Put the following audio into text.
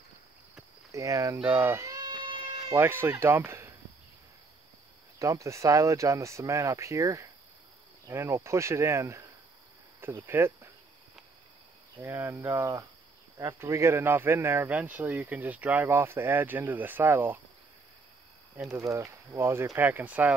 And we'll actually dump the silage on the cement up here, and then we'll push it in to the pit. And after we get enough in there, eventually you can just drive off the edge into the silo, as you're packing silage.